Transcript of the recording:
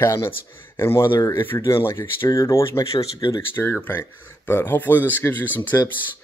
Cabinets, and whether if you're doing like exterior doors, make sure it's a good exterior paint. But hopefully this gives you some tips.